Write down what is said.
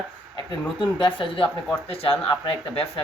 একটা নতুন ব্যবসা যদি আপনি করতে চান, আপনার একটা ব্যবসা।